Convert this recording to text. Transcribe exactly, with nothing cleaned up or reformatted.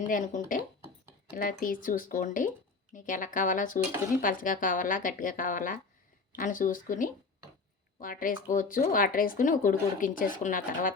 అనుకుంటే ఇలా తీసి చూసుకోండి. మీకు ఎలా కావాలో చూసుకుని, పలచగా కావాలా గట్టిగా కావాలా అని చూసుకుని వాటర్ వేసుకోవచ్చు. వాటర్ వేసుకుని ఒక ఉడుకు ఉడికించేసుకున్న తర్వాత.